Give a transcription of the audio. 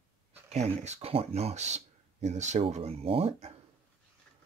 Again, it's quite nice in the silver and white.